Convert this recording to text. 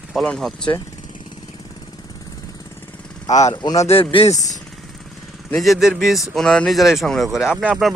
ফলন হচ্ছে। আর ওনাদের বীজ, নিজেদের বীজ ওনারা নিজেরাই সংগ্রহ করে। আপনি আপনার।